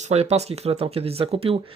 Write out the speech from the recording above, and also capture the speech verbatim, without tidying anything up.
Swoje paski, które tam kiedyś zakupił.